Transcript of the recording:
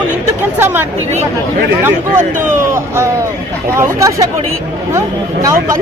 ನಿಂತು ಕೆಲಸ ಮಾಡ್ತೀವಿ. ನಮಗೂ ಒಂದು ಅವಕಾಶ ಕೊಡಿ. ನಾವು.